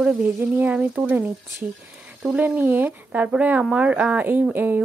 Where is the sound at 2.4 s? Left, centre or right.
Right.